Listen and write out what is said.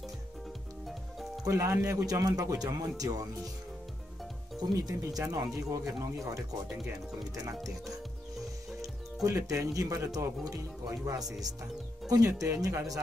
Kole ane kochomon bakochomon tiong'ik. Komiten picha non kikoker non kikorekodengei komiten ak teta. Kole tenyi kimbore toburi oiwe asista. Konyo tenyi kabisa.